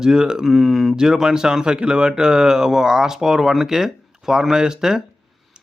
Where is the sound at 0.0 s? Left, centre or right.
Centre.